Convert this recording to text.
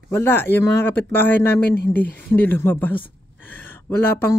Wala, yung mga kapitbahay namin hindi lumabas. Wala pang